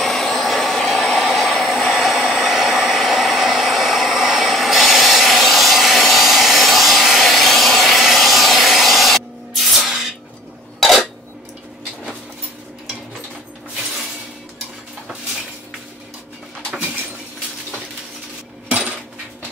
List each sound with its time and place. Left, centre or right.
0.0 s vacuum cleaner: centre
10.8 s dishes: centre
18.7 s cutlery: right